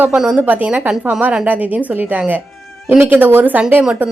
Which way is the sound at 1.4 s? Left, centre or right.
Right.